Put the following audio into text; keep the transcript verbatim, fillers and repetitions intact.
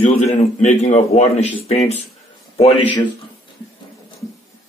Used in making of varnishes, paints, polishes.